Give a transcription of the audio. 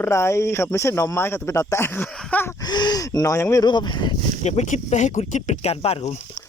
ไรครับไม่ใช่หน่อไม้ครับแต่เป็นหน่อแตง หน่อยังไม่รู้ครับ เก็บไว้คิดไปให้คุณคิดเป็นการบ้านผม